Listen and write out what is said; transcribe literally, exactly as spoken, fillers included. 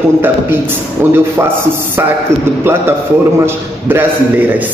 Conta Pix, onde eu faço saque de plataformas brasileiras.